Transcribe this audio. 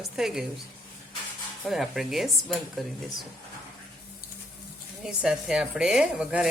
થઈ ગયું છે. હવે આપણે ગેસ બંધ કરી દઈશું. એની સાથે આપણે વઘારે.